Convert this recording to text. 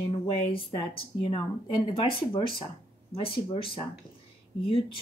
In ways that, you know, and vice versa, vice versa. You